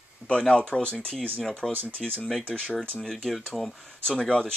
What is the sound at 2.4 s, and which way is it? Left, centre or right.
Speech, centre.